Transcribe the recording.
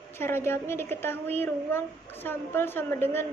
Cara jawabnya diketahui ruang sampel sama dengan